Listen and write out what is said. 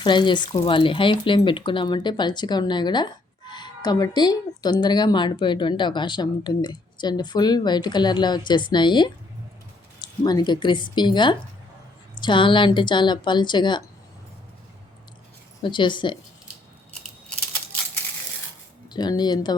Fry చేసుకోవాలి. High flame పెట్టుకున్నామంటే పలుచగా ఉన్నాయి కూడా కాబట్టి తొందరగా మాడిపోయేటువంటి అవకాశం ఉంటుంది. చూడండి, ఫుల్ వైట్ కలర్లో వచ్చేసినాయి మనకి. క్రిస్పీగా చాలా అంటే చాలా పల్చగా వచ్చేస్తాయి. చూడండి ఎంత.